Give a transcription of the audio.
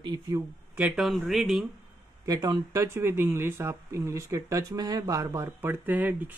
If you get on reading, get on touch with English, आप English के touch में है, बार बार पढ़ते हैं,